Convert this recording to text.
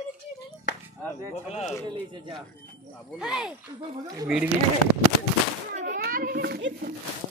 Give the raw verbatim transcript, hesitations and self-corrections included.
बीड़ी।